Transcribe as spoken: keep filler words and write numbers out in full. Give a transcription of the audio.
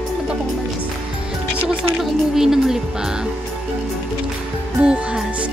Ba't ako umalis? Gusto ko sana umuwi ng Lipa bukas.